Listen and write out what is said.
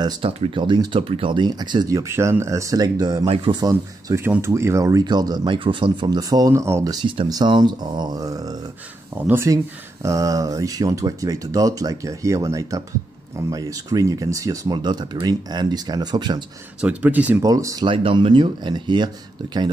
Start recording, stop recording, access the option, select the microphone. So if you want to either record the microphone from the phone or the system sounds or nothing. If you want to activate a dot, like here when I tap on my screen, you can see a small dot appearing and this kind of options. So it's pretty simple. Slide down menu, and here the kind